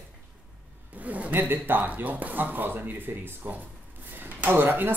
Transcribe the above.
Nel dettaglio a cosa mi riferisco? Allora, in